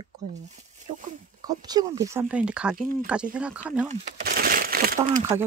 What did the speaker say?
거예요. 조금 컵치곤 비싼 편인데 각인까지 생각하면 적당한 가격.